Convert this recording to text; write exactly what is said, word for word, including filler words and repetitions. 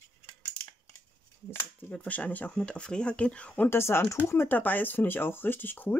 Wie gesagt, die wird wahrscheinlich auch mit auf Reha gehen. Und dass da ein Tuch mit dabei ist, finde ich auch richtig cool.